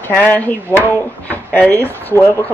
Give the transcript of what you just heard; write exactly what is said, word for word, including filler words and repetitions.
Kind he want. And it's twelve o'clock.